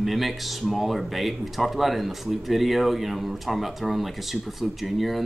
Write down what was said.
Mimic smaller bait. We talked about it in the fluke video, you know, when we were talking about throwing like a Superfluke Junior in